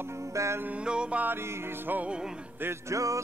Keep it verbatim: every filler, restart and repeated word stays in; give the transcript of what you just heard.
And nobody's home. There's just